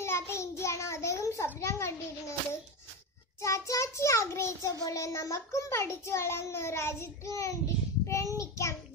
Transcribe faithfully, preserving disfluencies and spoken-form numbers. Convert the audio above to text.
ഇല്ലാത്ത ഇന്ത്യയാണ് അദ്ദേഹം സ്വപ്നം കണ്ടിരുന്നത്. ചാച്ചാജി ആഗ്രഹിച്ച പോലെ നമുക്കും പഠിച്ചു വളർന്ന രാജ്യത്തിനു വേണ്ടി പ്രയത്നിക്കാം.